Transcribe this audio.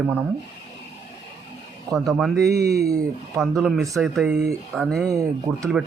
మనం. కొంతమంది పందులు మిస్ అవుతాయి అని గుర్తులు.